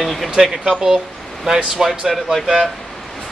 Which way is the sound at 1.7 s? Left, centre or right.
Centre.